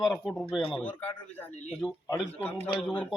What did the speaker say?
12 कोटी रुपये येणार आहे. वर्क ऑर्डर बी झालेली. त्याची 2.5 कोटी रुपयाची वर्क.